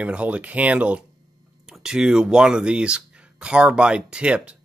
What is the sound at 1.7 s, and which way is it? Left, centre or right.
Speech, centre.